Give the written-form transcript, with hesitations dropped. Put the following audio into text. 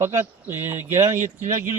Fakat gelen yetkililer geliyor.